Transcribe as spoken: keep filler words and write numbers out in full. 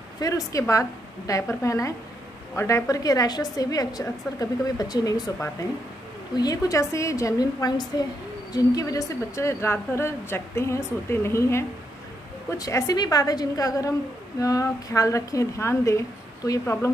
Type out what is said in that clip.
फिर उसके बाद डायपर पहनाएं और डायपर के रैशेस से भी अक्सर कभी कभी बच्चे नहीं सो पाते हैं। तो ये कुछ ऐसे जेन्युइन पॉइंट्स थे जिनकी वजह से बच्चे रात भर जगते हैं, सोते नहीं हैं। कुछ ऐसी भी बात है जिनका अगर हम ख्याल रखें, ध्यान दें तो ये प्रॉब्लम।